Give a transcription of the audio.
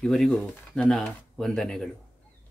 ಇವರಿಗೂ ನನ್ನ ವಂದನೆಗಳು.